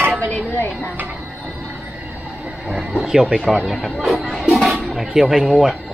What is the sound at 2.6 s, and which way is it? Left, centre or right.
Speech, centre.